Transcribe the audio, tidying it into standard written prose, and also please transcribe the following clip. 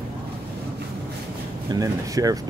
And then the sheriff's